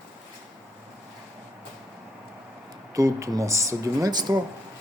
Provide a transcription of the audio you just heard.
Тут у нас садівництво.